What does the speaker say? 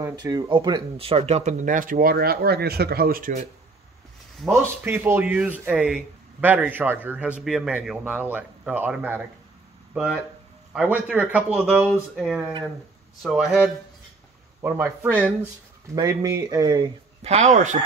Going to open it and start dumping the nasty water out, or I can just hook a hose to it. Most people use a battery charger. It has to be a manual, not automatic. But I went through a couple of those, and so I had one of my friends made me a power